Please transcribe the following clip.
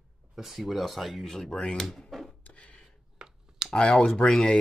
Let's see what else I usually bring. I always bring a